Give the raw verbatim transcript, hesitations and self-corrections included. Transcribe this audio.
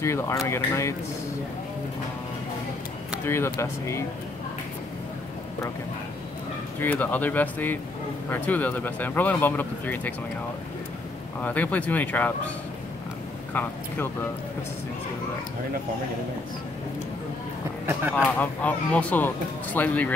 Three of the Armageddon Knights, um, three of the best eight, broken. Three of the other best eight, or two of the other best eight. I'm probably gonna bump it up to three and take something out. Uh, I think I played too many traps. I kind of killed the consistency of the deck. Not enough Armageddon Knights. Uh, I'm, I'm also slightly.